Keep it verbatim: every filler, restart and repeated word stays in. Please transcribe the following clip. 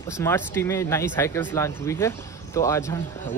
Smart city में नई cycles launch हुई है, तो आज हम।